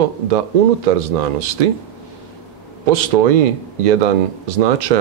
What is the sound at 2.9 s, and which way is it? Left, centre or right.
Speech, right.